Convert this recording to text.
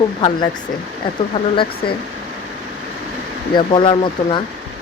খুব ভালো লাগছে, এত ভালো লাগছে যা বলার মতো না।